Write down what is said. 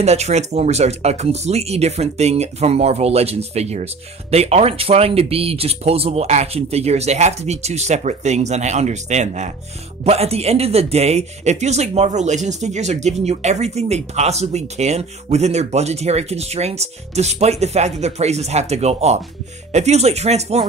That Transformers are a completely different thing from Marvel Legends figures. They aren't trying to be just poseable action figures. They have to be two separate things, and I understand that. But at the end of the day, it feels like Marvel Legends figures are giving you everything they possibly can within their budgetary constraints, despite the fact that their prices have to go up. It feels like Transformers